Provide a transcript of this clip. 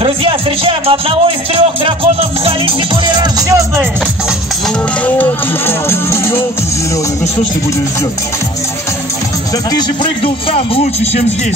Друзья, встречаем одного из трех драконов столицы бурерожденной. Ну, елки-палки, елки зеленые, ну что ж ты будешь делать? Да ты же прыгнул там лучше, чем здесь.